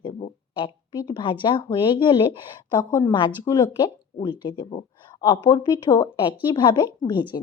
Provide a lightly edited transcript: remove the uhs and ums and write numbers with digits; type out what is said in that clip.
দেব। এক পিঠ ভাজা হয়ে গেলে তখন মাছগুলোকে উল্টে দেব। অপর পিঠও একইভাবে ভেজে।